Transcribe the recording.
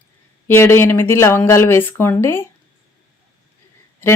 7-8 లవంగాలు వేసుకోండి.